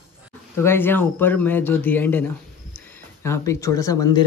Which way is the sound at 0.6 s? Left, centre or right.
Centre.